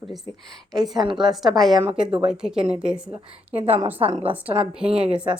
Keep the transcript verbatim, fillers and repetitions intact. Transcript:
পরেছি। এই সানগ্লাসটা ভাই আমাকে দুবাই থেকে এনে দিয়েছিল, কিন্তু আমার সানগ্লাসটা না ভেঙে গেছে।